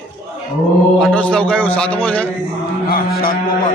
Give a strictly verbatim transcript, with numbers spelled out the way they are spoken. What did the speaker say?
પાટોત્સવ કયો, સાતમો છે? હા, સાતમો.